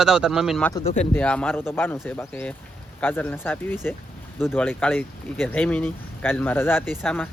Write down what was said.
બતાવો, તાર મમ્મીને માથું દુખે ને તે આ મારું તો બાનું છે, બાકી કાજલને સા પીવી છે દૂધવાળી કાળી, ઈ કે જમી નહીં. કાલમાં રજા હતી સામાં.